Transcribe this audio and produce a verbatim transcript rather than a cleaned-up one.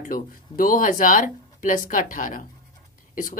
लो, दो हजार प्लस का अठारह, इसको।